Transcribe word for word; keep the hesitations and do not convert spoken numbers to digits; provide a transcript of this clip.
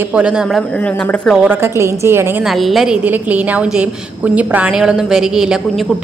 ഇതേപോലെ നമ്മൾ നമ്മുടെ ഫ്ലോറൊക്കെ ക്ലീൻ ചെയ്യുകയാണെങ്കിൽ നല്ല രീതിയിൽ ക്ലീൻ ആവും ചെയ്യും. കുഞ്ഞു പ്രാണികളൊന്നും വരികയില്ല. കുഞ്ഞു കുട്ടി.